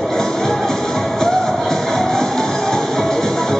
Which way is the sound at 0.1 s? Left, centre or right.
Centre.